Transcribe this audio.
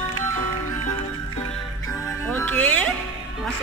Okey. Masuk.